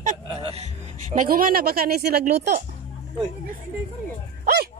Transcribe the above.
Naghuman na ba kani sila gluto? Oy!